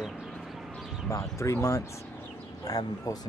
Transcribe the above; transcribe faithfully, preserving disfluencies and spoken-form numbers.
About three months. I haven't posted.